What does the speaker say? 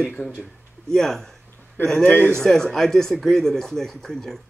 Yeah. And then he says, I disagree that it's Leka Kunjung.